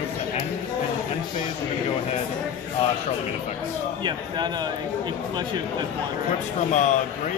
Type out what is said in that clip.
To end, and end phase, we're going to go ahead, Charlemagne effects. Yeah, that it lets you equip one. Equips from grave.